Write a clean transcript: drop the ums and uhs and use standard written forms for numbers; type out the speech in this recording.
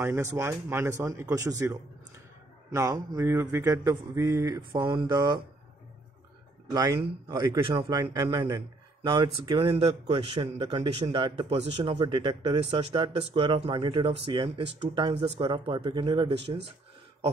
Minus y minus 1 equals to 0. Now we found the line equation of line M and N. Now it's given in the question the condition that the position of a detector is such that the square of magnitude of Cm is 2 times the square of perpendicular distance of